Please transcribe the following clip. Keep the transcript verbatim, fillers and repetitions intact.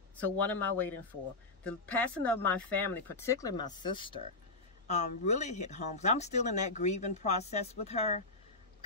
So what am I waiting for? The passing of my family, particularly my sister, um, really hit home. 'Cause I'm still in that grieving process with her.